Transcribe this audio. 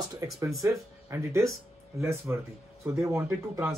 Expensive and it is less worthy. So they wanted to